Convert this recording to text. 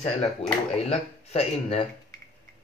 سألك وإيه وقايل لك فإن.